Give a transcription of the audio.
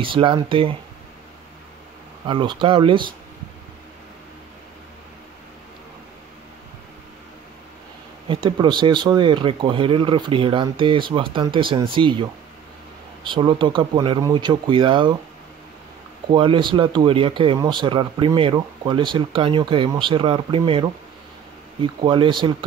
Aislante a los cables. Este proceso de recoger el refrigerante es bastante sencillo. Solo toca poner mucho cuidado cuál es la tubería que debemos cerrar primero, cuál es el caño que debemos cerrar primero y cuál es el